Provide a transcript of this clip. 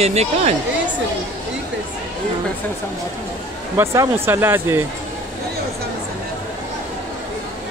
Ne kanyi? Mbasa mu salade.